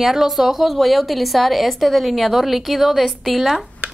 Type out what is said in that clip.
Los ojos voy a utilizar este delineador líquido de Stila.